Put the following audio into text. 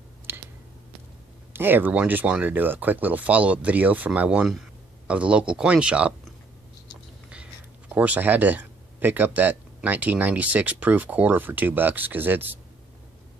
Hey everyone, just wanted to do a quick little follow-up video from my one of the local coin shop. Of course, I had to pick up that 1996 proof quarter for $2 because it's